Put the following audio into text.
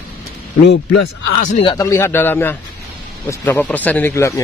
Lu blas asli nggak terlihat dalamnya. Terus berapa persen ini gelapnya?